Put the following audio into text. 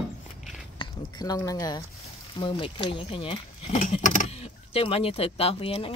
ក្នុងហ្នឹងមើលមិនឃើញឃើញទេចឹងមកយើងត្រូវកោសវាហ្នឹង។